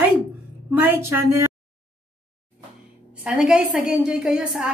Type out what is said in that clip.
My channel. Sana guys, nag-enjoy kayo sa